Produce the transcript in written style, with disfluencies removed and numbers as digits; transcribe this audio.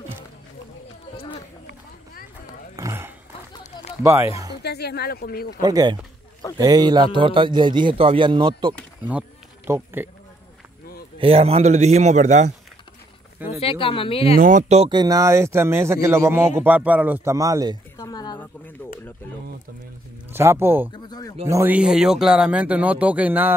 Vaya. Usted sí es malo conmigo. ¿Por qué? Ey, la torta, le dije todavía no toque. Ey, Armando, le dijimos, ¿verdad? No sé, cama, mire. No toque nada de esta mesa que lo vamos a ocupar para los tamales. Camarada. Sapo, no dije yo claramente, no toque nada.